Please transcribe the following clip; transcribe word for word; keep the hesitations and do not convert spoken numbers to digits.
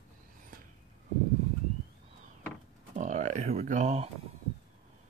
All right, here we go.